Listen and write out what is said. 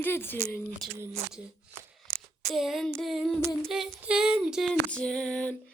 Dın dın dın. Dın dın dın dın dın dın dın.